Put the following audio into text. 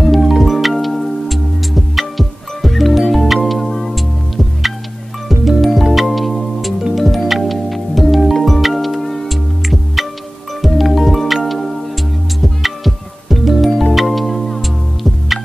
(no speech)